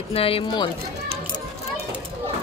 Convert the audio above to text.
На ремонт.